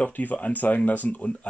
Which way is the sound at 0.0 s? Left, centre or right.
Left.